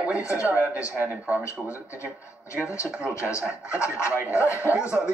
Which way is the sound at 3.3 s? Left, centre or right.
Left.